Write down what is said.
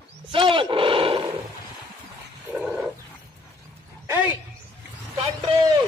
7, 8, control.